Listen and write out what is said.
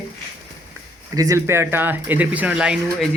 Grizzle পেয়ারটা, এদের পিছনে লাইনও এই যে।